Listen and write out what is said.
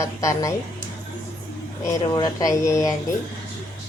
వస్తున్నాయి. మీరు కూడా ట్రై చేయండి.